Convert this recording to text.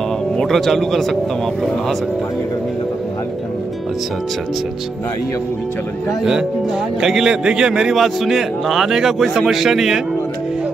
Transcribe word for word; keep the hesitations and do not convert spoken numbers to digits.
Motor चालू कर सकता हूँ, आप लोग नहा सकते हैं। अच्छा अच्छा अच्छा अच्छा। नहीं, अब वही चल। क्या के लिए देखिए मेरी बात सुनिए, नहाने का कोई समस्या नहीं है।